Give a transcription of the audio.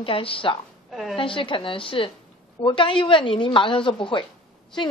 该少，但是可能是我刚一问你，你马上说不会。所以。